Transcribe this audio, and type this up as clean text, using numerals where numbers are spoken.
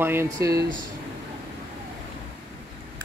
Appliances.